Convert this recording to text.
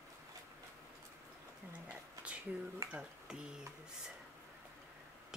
And I got two of these.